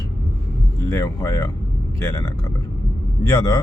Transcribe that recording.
levhaya gelene kadar. Ya da.